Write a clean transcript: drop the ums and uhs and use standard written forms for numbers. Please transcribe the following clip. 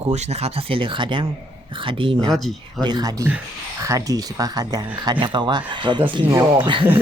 Rouge นะครับ Ça c'est le radin. Radis. Radis, Le radis. Radis, c'est pas radin. Radin แปลว่า Radin, c'est ขี้งก différent.